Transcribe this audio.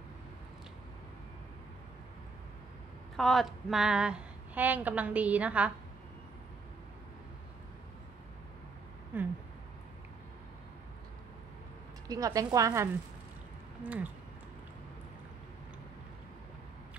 ทอดมาแห้งกำลังดีนะคะ กินกับแตงกวาหั่น